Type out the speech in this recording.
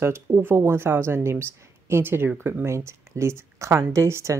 Over 1,000 names into the recruitment list clandestinely.